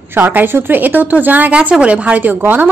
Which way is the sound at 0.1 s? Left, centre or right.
Right.